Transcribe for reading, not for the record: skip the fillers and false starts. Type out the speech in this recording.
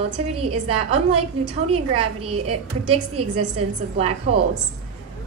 Relativity is that unlike Newtonian gravity, it predicts the existence of black holes.